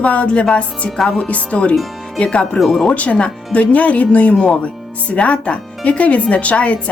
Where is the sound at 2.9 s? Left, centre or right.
Left.